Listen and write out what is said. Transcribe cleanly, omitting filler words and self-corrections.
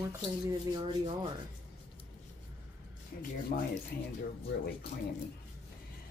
More clammy than they already are. And Jeremiah's hands are really clammy.